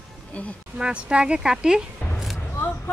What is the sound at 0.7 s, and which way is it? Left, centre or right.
Speech, centre.